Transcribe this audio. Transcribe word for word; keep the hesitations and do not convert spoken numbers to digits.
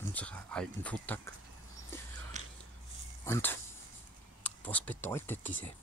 Unserer alten Futak. Und was bedeutet diese?